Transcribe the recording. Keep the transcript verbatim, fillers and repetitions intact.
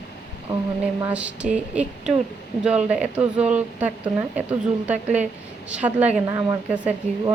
ওখানে মাছটি একটু জলটা, এত জল থাকতো না, এত ঝোল থাকলে স্বাদ লাগে না আমার কাছে আর কি।